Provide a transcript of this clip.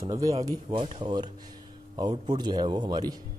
आ गई वाट, और आउटपुट जो है वो हमारी।